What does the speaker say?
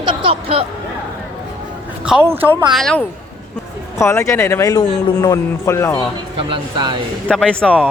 จบจบเถอะ เขามาแล้ว ขออะไรใจหน่อยได้ไหมลุงนนท์คนหล่อ กำลังใจ จะไปสอบ